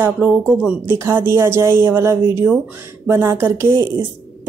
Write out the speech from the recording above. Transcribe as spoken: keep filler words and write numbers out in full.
आप लोगों को दिखा दिया जाए ये वाला वीडियो बना करके। इस।